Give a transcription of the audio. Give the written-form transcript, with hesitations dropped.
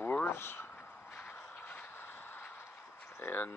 Wars. And